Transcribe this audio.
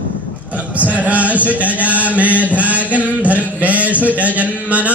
अप्सरासु च या मेधा गन्धर्वेषु च जन्मना।